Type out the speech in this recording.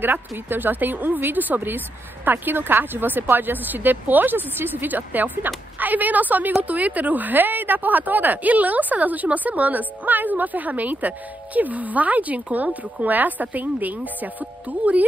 Gratuita, eu já tenho um vídeo sobre isso, tá aqui no card, você pode assistir depois de assistir esse vídeo até o final. Aí vem nosso amigo Twitter, o rei da porra toda, e lança nas últimas semanas mais uma ferramenta que vai de encontro com esta tendência futurista.